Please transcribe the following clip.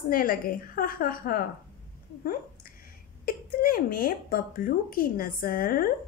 हंसने लगे, हा हा हा। इतने में बबलू की नजर।